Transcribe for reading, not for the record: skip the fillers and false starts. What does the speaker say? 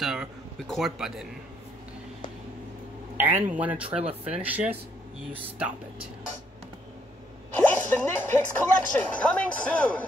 The record button. And when a trailer finishes, you stop it. It's the Nick Picks Collection, coming soon!